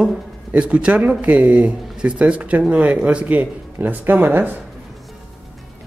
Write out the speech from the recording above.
Escuchar lo que se está escuchando ahora sí que en las cámaras.